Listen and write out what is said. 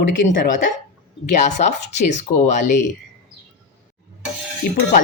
ఉడికిన తర్వాత gas off చేసుకోవాలి. ఇప్పుడు.